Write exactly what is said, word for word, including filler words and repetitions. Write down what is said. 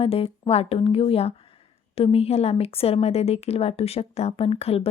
वाटून घेऊया. तुम्ही ह्याला मिक्सरमध्ये देखील वाटू शकता, पण खलबत्त्यात.